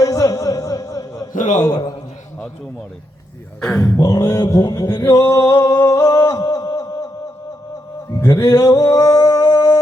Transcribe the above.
રામ રામ. સાચું મળે. બાણે ફોન કર્યો, ઘરે આવો.